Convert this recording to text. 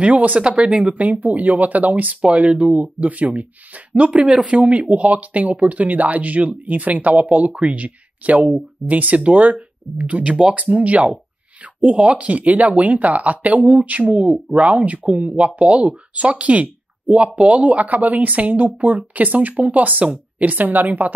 Viu? Você tá perdendo tempo e eu vou até dar um spoiler do filme. No primeiro filme, o Rocky tem a oportunidade de enfrentar o Apollo Creed, que é o vencedor de boxe mundial. O Rocky, ele aguenta até o último round com o Apollo, só que o Apollo acaba vencendo por questão de pontuação. Eles terminaram empatados.